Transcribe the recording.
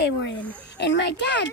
They were in, and my dad.